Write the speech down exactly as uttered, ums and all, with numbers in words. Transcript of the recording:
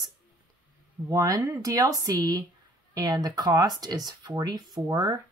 One D L C, and the cost is forty-four.